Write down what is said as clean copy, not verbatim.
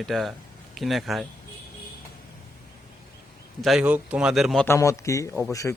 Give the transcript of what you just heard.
এটা কিনে খায়। যাই হোক, তোমাদের মতামত কি অবশ্যই।